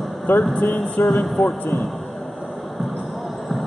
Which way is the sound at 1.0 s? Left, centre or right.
Left.